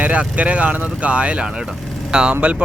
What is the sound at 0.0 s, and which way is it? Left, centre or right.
Speech, right.